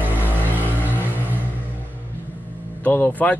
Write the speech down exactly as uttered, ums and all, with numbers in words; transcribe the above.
Todo falla.